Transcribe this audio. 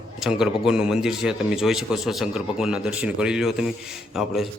શંકર ભગવાનનું મંદિર છે, તમે જોઈ શકો છો. શંકર ભગવાનના દર્શન કરી લ્યો તમે. આપણે.